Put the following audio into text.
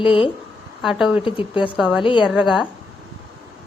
మళ్ళీ అటు ఇటు తిప్పేసుకోవాలి ఎర్రగా.